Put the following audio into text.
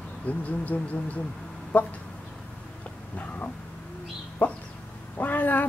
Zoom, zoom, zoom, zoom, zoom. Porte. Non. Porte. Voilà.